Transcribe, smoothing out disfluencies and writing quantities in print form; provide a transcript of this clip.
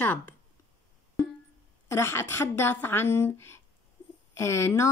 راح أتحدث عن.